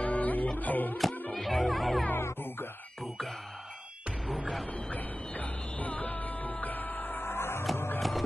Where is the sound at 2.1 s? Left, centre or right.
Left.